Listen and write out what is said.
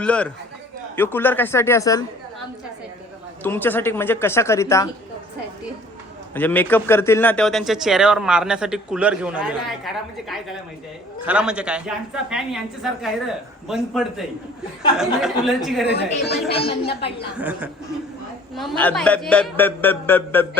Cooler, यो cooler कशासाठी असेल? आमच्यासाठी. तुमच्यासाठी म्हणजे कशाकरिता? मेकअपसाठी. म्हणजे मेकअप करतील ना तेव्हा त्यांच्या चेहऱ्यावर मारण्यासाठी कूलर घेऊन आले. नाही, खरा म्हणजे काय झालं माहिती आहे? खरा म्हणजे काय? यांचा फॅन यांच्यासारखा आहे रे, बंद पडतंय, त्यामुळे कूलरची गरज आहे. टेबल फॅन बंद पडला. मम्मा पाहिजे.